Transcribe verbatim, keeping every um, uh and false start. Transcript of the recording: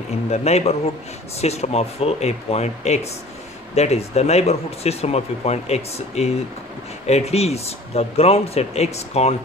In the neighborhood system of a point X. That is, the neighborhood system of a point X is at least the ground set X.